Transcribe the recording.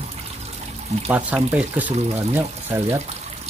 4 sampai keseluruhannya saya lihat.